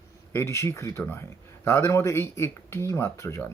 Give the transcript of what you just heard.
এটি স্বীকৃত নহে। তাহাদের মতে এই একটি মাত্র জন্ম।